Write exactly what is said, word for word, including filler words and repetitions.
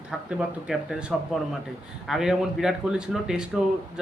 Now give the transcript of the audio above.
থাকতে পারতো ক্যাপ্টেন সব ফরম্যাটে। আগে যেমন বিরাট কোহলি ছিল, টেস্টেও।